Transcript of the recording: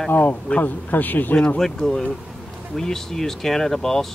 Oh, because she's with wood glue. We used to use Canada balsam.